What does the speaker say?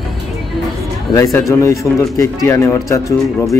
রাইসার জন্য এই সুন্দর কেকটি আনে ওর চাচু রবি।